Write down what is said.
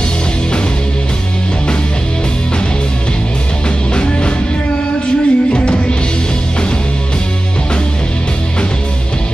When you're drinking.